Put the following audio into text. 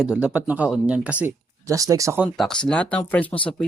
Idol, dapat naka-on yan kasi just like sa contacts, lahat ng friends mo sa